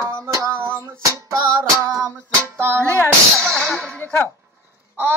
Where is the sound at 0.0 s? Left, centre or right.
Right.